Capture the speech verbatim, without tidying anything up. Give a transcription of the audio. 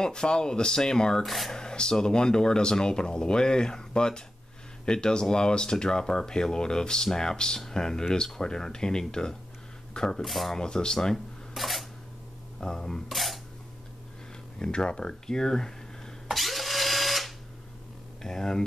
Don't follow the same arc, so the one door doesn't open all the way, but it does allow us to drop our payload of snaps, and it is quite entertaining to carpet bomb with this thing. Um, we can drop our gear, and